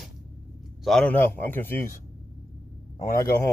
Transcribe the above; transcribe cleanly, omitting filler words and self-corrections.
So I don't know. I'm confused. And when I go home,